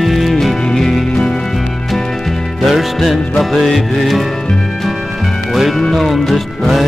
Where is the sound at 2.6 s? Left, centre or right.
Centre.